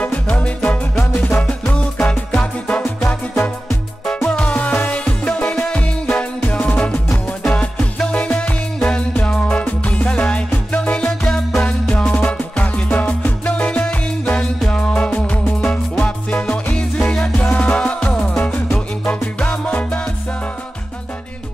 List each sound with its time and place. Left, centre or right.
0.0 s music: left
4.4 s music: left
12.1 s music: left
15.1 s music: left; by 17.3 s centre
17.4 s music: left